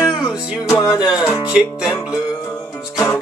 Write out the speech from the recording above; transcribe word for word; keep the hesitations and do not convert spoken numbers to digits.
You wanna kick them blues.